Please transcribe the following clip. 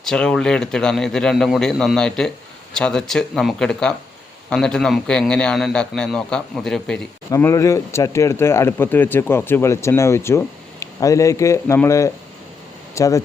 ചെറിയ ഉള്ളി എടുത്തിടാണ്. ഇത് രണ്ടും കൂടി നന്നായിട്ട് ചതച്ച് നമുക്കെടുക്കാം. എന്നിട്ട് നമുക്ക് എങ്ങനെയാണ് ഉണ്ടാക്കണതെന്ന് നോക്കാം. മുതിരപ്പേരി. നമ്മളൊരു ചട്ടിയെടുത്ത് അടുപ്പത്ത് വെച്ച് കുറച്ച് വെളിച്ചെണ്ണ ഒഴിച്ചു. അതിലേക്ക് നമ്മൾ.